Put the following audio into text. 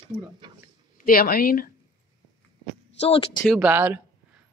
Damn, I mean, it doesn't look too bad.